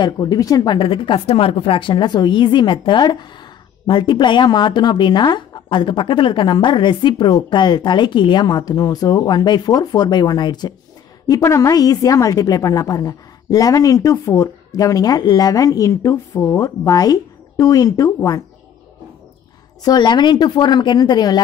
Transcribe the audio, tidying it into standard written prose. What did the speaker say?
இருக்கும், டிவிஷன் பண்ணுறதுக்கு கஷ்டமாக இருக்கும் ஃப்ராக்ஷனில். So easy method, மல்டிப்ளையாக மாற்றணும் அப்படின்னா அதுக்கு பக்கத்தில் இருக்க நம்பர் ரெசிப்ரோக்கல், தலைக்கீழியாக மாற்றணும். ஸோ 1/4 4/1 ஆயிடுச்சு. இப்போ நம்ம ஈஸியாக மல்டிப்ளை பண்ணலாம் பாருங்கள். 11 into 4 கவனிங்க, 11 into 4 by 2 into 1. So 11 into 4 நமக்கு என்ன தெரியும்?